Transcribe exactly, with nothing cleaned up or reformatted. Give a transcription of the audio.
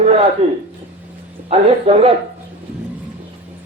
अशी आणि ही संगत.